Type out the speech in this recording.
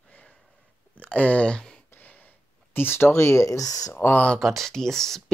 Die Story ist, oh Gott, die ist.